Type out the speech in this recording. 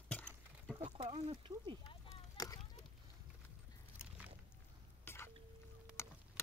قرآن توی.